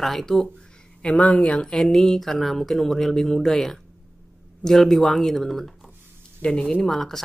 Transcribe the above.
Itu emang yang Annie karena mungkin umurnya lebih muda ya, dia lebih wangi teman-teman. Dan yang ini malah.